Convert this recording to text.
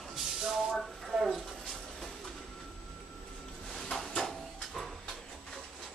Doors closing.